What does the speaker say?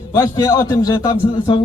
Właśnie o tym, że tam są.